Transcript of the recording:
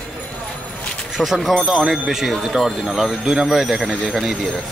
শোষণ ক্ষমতা অনেক বেশি যেটা অরিজিনাল। আর 2 নম্বরে দেখেন এই যে এখানেই দিয়ে রাখছে।